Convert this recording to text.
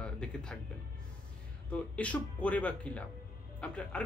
দেখে থাকবেন। তো এসব করে বা কী লাভ? আমরা।